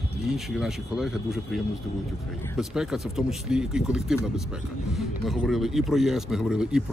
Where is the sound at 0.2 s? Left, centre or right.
Centre.